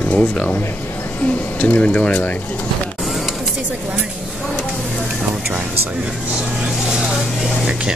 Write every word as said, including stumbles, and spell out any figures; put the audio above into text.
Moved them. Didn't even do anything. This tastes like lemonade. I'll try in a second. I can't.